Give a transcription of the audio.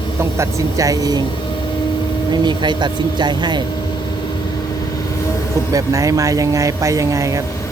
ต้องตัดสินใจเอง ไม่มีใครตัดสินใจให้ ขุดแบบไหนมายังไงไปยังไงครับ